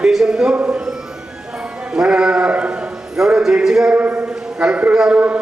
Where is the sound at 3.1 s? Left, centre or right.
Centre.